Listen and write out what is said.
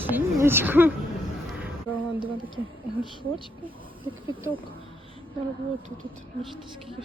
Насіннячко. Брала два такі горшочки, як квіток на роботу. Тут, бачите, скільки.